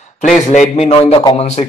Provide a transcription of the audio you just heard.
Please let me know in the comment section.